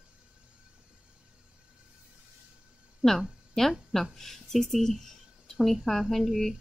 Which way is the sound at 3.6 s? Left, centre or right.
Centre.